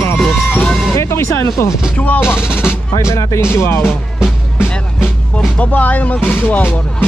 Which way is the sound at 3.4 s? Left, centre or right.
Left.